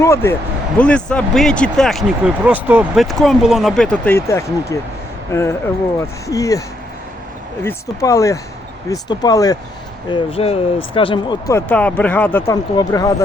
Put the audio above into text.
Городи були забиті технікою, просто битком було набито тієї техніки. Вот. І відступали вже, скажімо, от та бригада, танкова бригада.